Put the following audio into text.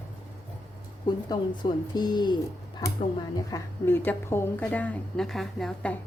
วุ้นตรงส่วนที่พับลงมาเนี่ยค่ะ หรือจะโพ้งก็ได้นะคะ แล้วแต่